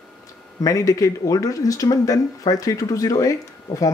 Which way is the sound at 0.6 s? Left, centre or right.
Left.